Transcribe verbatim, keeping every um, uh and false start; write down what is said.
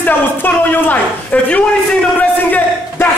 That was put on your life. If you ain't seen the blessing yet, that's